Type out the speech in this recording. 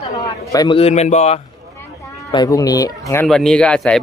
ไปมืออื่นแมนบอ ไปพรุ่งนี้ งั้นวันนี้ก็อาศัย